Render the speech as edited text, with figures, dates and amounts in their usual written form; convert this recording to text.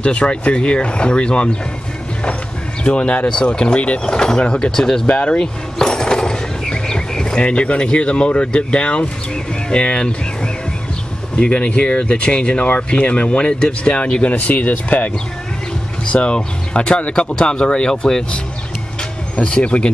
This right through here, and the reason why I'm doing that is so it can read it. I'm going to hook it to this battery, and you're going to hear the motor dip down, and you're going to hear the change in the RPM, and when it dips down, you're going to see this peg. So I tried it a couple times already. Hopefully it's, let's see if we can.